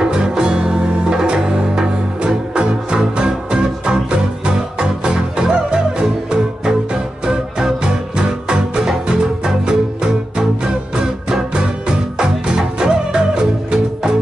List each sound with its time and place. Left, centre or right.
0.0 s music: centre
11.2 s music: centre